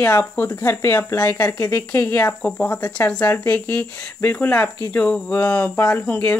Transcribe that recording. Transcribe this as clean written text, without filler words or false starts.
आप खुद घर पे अप्लाई करके देखें, ये आपको बहुत अच्छा रिज़ल्ट देगी। बिल्कुल आपकी जो बाल होंगे।